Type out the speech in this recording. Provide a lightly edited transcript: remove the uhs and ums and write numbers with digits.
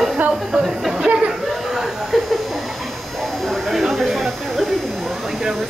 Help. Oh, there's one up there. Look at him. Blanket over.